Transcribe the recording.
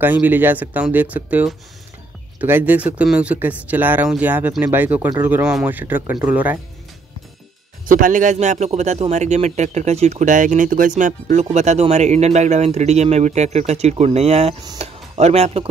कहीं भी ले जा सकता हूँ, देख सकते हो। तो गाइस देख सकते हो मैं उसे कैसे चला रहा हूँ, जहाँ पे अपने बाइक को कंट्रोल कर रहा हूँ, monster truck control हो रहा है। So finally guys मैं आप लोग को बता दूं हमारे गेम में ट्रैक्टर का चीट कोड आया कि नहीं। तो गाइस मैं आप लोग को बता दूं हमारे Indian bike driving 3D game में भी ट्रैक्टर का चीट कोड नहीं आया है। और मैं आप लोग को